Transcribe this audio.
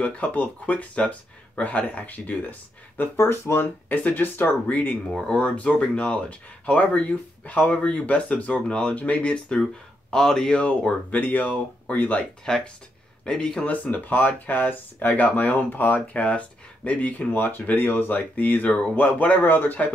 A couple of quick steps for how to actually do this. The first one is to just start reading more or absorbing knowledge. However you best absorb knowledge, maybe it's through audio or video, or you like text. Maybe you can listen to podcasts. I got my own podcast. Maybe you can watch videos like these or whatever other type